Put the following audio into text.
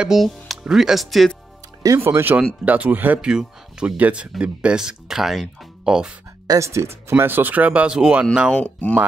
Real estate information that will help you to get the best kind of estate. For my subscribers who are now